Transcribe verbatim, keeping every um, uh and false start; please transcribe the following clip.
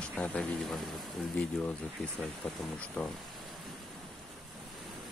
Это видео, видео записывать, потому что.